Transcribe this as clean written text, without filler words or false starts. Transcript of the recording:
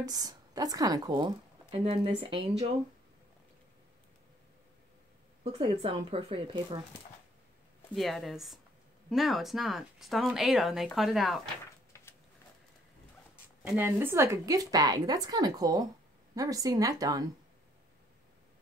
That's kind of cool. And then this angel. Looks like it's done on perforated paper. Yeah, it is. No, it's not. It's done on Aida and they cut it out. And then this is like a gift bag. That's kind of cool. Never seen that done.